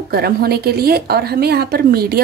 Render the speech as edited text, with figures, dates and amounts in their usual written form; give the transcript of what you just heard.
गर्म होने के लिए। और हमें यहाँ पर मीडियम